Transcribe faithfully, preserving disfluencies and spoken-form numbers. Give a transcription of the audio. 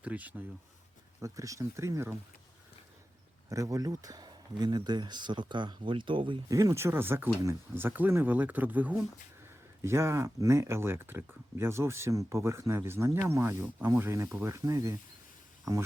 Електричною, електричним тримером Revolut, він іде сорок вольтовий. Він учора заклинив. Заклинив електродвигун. Я не електрик. Я зовсім поверхневі знання маю, а може, і не поверхневі, а може.